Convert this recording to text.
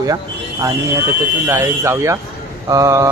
आणि त्याच्यातून डायरेक्ट जाऊया.